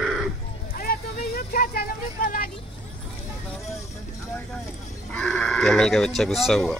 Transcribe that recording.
Camel का बच्चा गुस्सा हुआ।